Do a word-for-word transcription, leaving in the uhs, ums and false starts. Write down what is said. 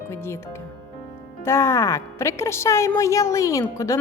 Дітки? Так, прикрашаємо ялинку до.